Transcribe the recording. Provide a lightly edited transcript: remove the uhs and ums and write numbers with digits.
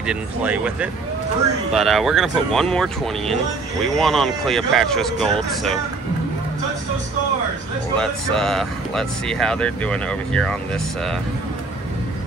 Didn't play with it. But we're gonna put one more 20 in. We won on Cleopatra's Gold, so let's see how they're doing over here on this.